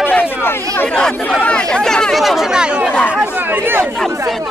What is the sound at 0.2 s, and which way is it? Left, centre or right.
Chatter, left.